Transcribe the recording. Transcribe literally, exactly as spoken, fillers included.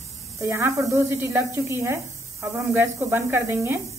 तो यहाँ पर दो सीटी लग चुकी है। अब हम गैस को बंद कर देंगे।